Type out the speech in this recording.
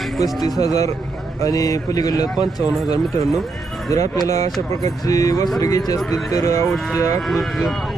35,000 आणि पलीकडलं 55,000. मित्रांनो, जर आपल्याला अशा प्रकारची वस्त्र घ्यायची असतील तर अवश्य अकलूज.